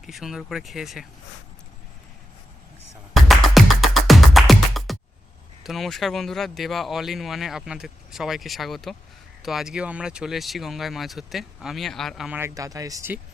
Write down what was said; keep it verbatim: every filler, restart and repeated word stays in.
কি সুন্দর করে খেয়েছে। তো নমস্কার বন্ধুরা, দেবা অল ইন ওয়ানে আপনাদের সবাইকে স্বাগত। তো আজকেও আমরা চলে এসেছি গঙ্গায় মাছ ধরতে। আমি আর আমার এক দাদা এসেছি।